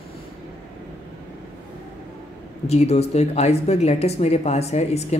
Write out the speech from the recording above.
जी दोस्तों, एक iceberg latus मेरे पास है, इसके।